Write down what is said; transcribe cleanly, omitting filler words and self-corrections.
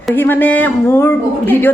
সি মানে মোৰ ভিডিঅ'।